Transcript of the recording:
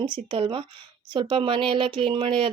ಇತ್ತಲ್ವ, ಸ್ವಲ್ಪ ಮನೆಯೆಲ್ಲ ಕ್ಲೀನ್ ಮಾಡಿ.